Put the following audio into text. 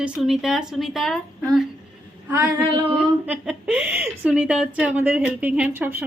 Sunita, Sunita. Hi, hello. Sunita হচ্ছে আমাদের helping hand সব।